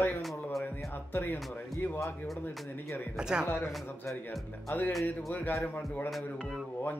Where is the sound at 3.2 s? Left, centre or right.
Centre.